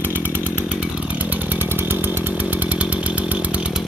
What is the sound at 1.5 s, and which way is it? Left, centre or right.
Chainsaw, right.